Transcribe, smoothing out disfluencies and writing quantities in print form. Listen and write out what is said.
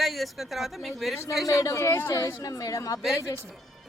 చేసుకున్న తర్వాత మీకు వెరిఫికేషన్ మేడం, చేసినాం మేడం, అప్లై చేసినాం.